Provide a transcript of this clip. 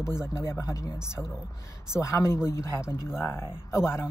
He's like, no, we have 100 units total. So how many will you have in July? Oh, I don't